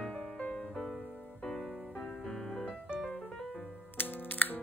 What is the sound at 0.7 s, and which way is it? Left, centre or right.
Music, centre.